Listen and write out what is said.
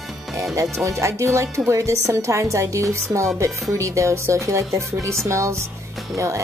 And that's orange. I do like to wear this sometimes. I do smell a bit fruity though, so if you like the fruity smells, you know,